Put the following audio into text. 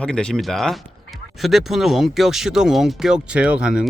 확인되십니다. 휴대폰을 원격 시동, 원격 제어 가능.